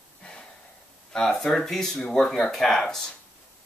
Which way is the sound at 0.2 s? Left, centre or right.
Centre.